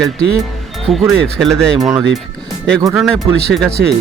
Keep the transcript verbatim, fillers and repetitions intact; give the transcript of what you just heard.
পুকুরে ফেলে দেয় মনোদীপ। এ ঘটনায় পুলিশের কাছে।